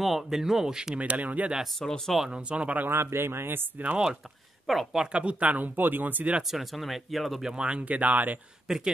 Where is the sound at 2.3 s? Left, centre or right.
Right.